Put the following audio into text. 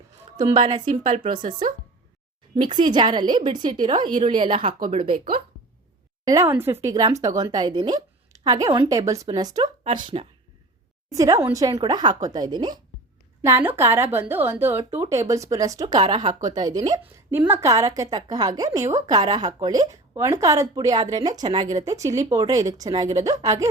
ತುಂಬಾ simple process. Mixie ಜಾರಲ್ಲಿ ಬಿಡಿಸಿಟ್ಟಿರೋ ಈರುಳ್ಳಿ ಎಲ್ಲ ಹಾಕ್ಕೊಬಿಡಬೇಕು. ಎಲ್ಲ ಒಂದು 50 ಗ್ರಾಮ್ಸ್ ತೊಗೊತಾ ಇದ್ದೀನಿ. ಹಾಗೆ 1 ಟೇಬಲ್ ಸ್ಪೂನಷ್ಟು ಅರಿಶಿನ, ಬಿಡಿಸಿರೋ ಹುಣಸೆಹಣ್ಣು ಕೂಡ ಹಾಕ್ಕೋತಾ ಇದ್ದೀನಿ. ನಾನು ಖಾರ ಬಂದು ಒಂದು 2 ಟೇಬಲ್ ಸ್ಪೂನಷ್ಟು ಖಾರ ಹಾಕ್ಕೋತಾ ಇದ್ದೀನಿ. ನಿಮ್ಮ ಖಾರಕ್ಕೆ ತಕ್ಕ ಹಾಗೆ ನೀವು ಖಾರ ಹಾಕ್ಕೊಳ್ಳಿ. ಒಣ ಖಾರದ ಪುಡಿ ಆದ್ರೇ ಚೆನ್ನಾಗಿರುತ್ತೆ. ಚಿಲ್ಲಿ ಪೌಡ್ರೆ ಇದಕ್ಕೆ ಚೆನ್ನಾಗಿರೋದು. ಹಾಗೆ.